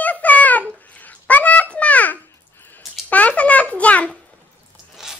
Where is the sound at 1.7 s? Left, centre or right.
Left.